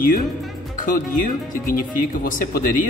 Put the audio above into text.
You, could you significa você poderia.